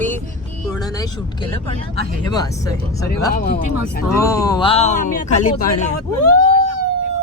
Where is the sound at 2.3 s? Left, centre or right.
Centre.